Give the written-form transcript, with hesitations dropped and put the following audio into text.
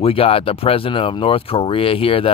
We got the president of North Korea here that